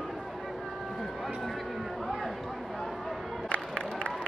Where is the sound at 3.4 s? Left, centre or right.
Left.